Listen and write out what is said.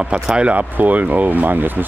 Ein paar Teile abholen. Oh Mann, jetzt muss